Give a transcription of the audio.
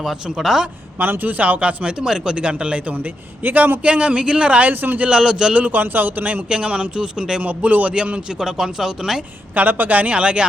వర్షం కూడా మనం చూసే అవకాశం అయితే మరి కొద్ది గంటల్లో అయితే ఉంది. ఇక ముఖ్యంగా మిగిలిన రాయలసీమ జిల్లాలో జల్లులు కొనసాగుతున్నాయి. ముఖ్యంగా మనం చూసుకుంటే మబ్బులు ఉదయం నుంచి కూడా కొనసాగుతున్నాయి. కడప కానీ అలాగే